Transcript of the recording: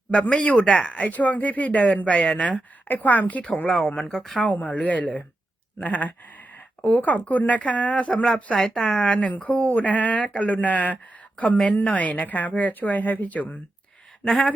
แบบไม่หยุดอะไอช่วงที่พี่เดินไปอะนะไอความคิดของเรามันก็เข้ามาเรื่อยเลย นะคะ โอ้ขอบคุณนะคะสำหรับสายตาหนึ่งคู่นะคะกรุณาคอมเมนต์หน่อยนะคะ เพื่อช่วยให้พี่จุ๋ม นะคะ.